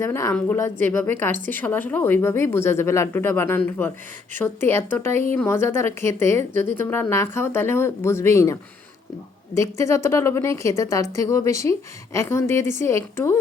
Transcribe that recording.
যাবে না। আমগুলো যেভাবে কাটছি শলা শলা ওইভাবেই বোঝা যাবে লাড্ডুটা বানানোর পর। সত্যি এতটাই মজাদার খেতে, যদি তোমরা না খাও তাহলে বুঝবেই না। দেখতে যতটা লোভনীয় খেতে তার থেকেও বেশি। এখন দিয়ে দিছি একটু।